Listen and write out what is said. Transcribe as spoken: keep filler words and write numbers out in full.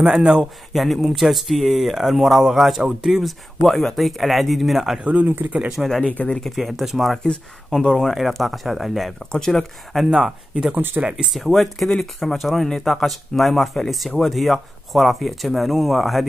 كما أنه يعني ممتاز في المراوغات أو ال dribbles، ويعطيك العديد من الحلول، يمكنك الاعتماد عليه كذلك في عدة مراكز. انظروا هنا إلى طاقة هذا اللاعب. قلت لك أن إذا كنت تلعب استحواذ كذلك كما ترون أن طاقة نيمار في الاستحواذ هي خرافية ثمانون، وهذه.